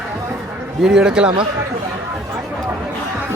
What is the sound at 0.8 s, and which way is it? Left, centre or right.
Speech, centre.